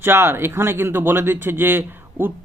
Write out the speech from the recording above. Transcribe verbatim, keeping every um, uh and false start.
চার, এখানে কিন্তু বলে দিচ্ছে যে।